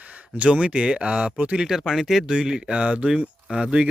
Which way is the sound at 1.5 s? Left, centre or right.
Centre.